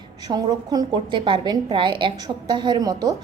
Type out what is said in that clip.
সংরক্ষণ করতে পারবেন প্রায় এক সপ্তাহের মতো।